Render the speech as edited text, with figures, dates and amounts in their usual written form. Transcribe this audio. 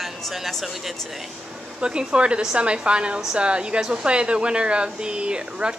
So and that's what we did today. Looking forward to the semifinals. You guys will play the winner of the